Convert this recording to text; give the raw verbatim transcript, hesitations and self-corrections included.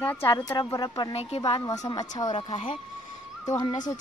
चारों तरफ बर्फ पड़ने के बाद मौसम अच्छा हो रखा है, तो हमने सोचा।